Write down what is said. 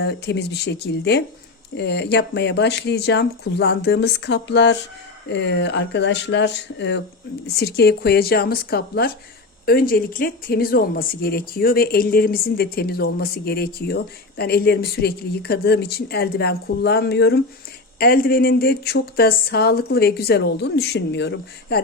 Temiz bir şekilde yapmaya başlayacağım. Kullandığımız kaplar arkadaşlar, sirkeye koyacağımız kaplar öncelikle temiz olması gerekiyor ve ellerimizin de temiz olması gerekiyor. Ben ellerimi sürekli yıkadığım için eldiven kullanmıyorum. Eldivenin de çok da sağlıklı ve güzel olduğunu düşünmüyorum. Yani